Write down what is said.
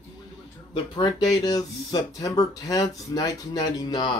The print date is September 10th, 1999.